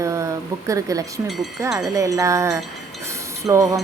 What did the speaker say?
Book இருக்குது, Lakshmi book. அதில் எல்லா ஸ்லோகம்.